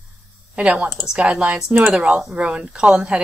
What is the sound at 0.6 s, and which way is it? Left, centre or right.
Speech, right.